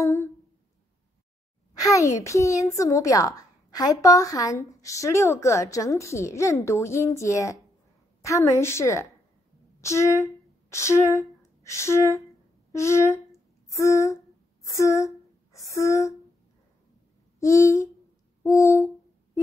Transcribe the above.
汉语拼音字母表还包含16个整体认读音节，它们是 zh、ch、sh、r、z、c、s、i、u。